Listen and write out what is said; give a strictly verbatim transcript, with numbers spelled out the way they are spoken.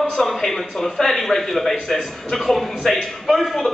Sum payments on a fairly regular basis to compensate both for the